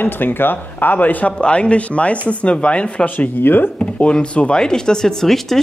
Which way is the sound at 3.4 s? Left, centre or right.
Left.